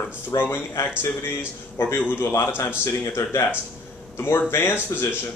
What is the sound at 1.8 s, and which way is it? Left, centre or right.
Speech, left.